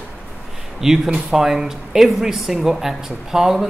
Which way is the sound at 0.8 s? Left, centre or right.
Centre.